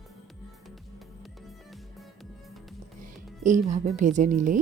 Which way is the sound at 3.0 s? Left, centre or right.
Right.